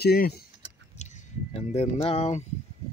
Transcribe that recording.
Okay, and then now.